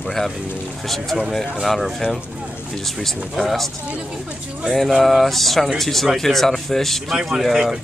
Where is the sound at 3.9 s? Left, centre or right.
Right.